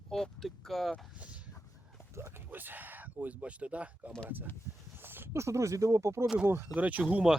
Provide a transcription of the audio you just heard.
Оптика. Так, і ось бачите, да, камера ця. Ну що, друзі, йдемо по пробігу. До речі, гума.